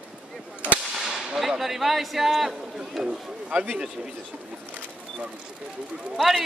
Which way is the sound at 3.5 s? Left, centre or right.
Right.